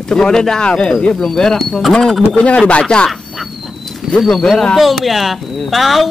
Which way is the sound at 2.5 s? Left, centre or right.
Left.